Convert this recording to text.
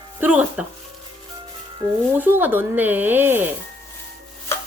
들어갔다. 오, 수호가 넣네.